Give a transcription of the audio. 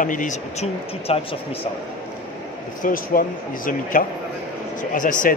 Families, two types of missile. The first one is the MICA. So as I said,